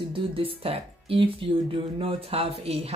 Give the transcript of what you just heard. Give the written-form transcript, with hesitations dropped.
To do this step if you do not have a